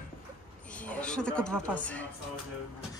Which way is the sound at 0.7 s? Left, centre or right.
Centre.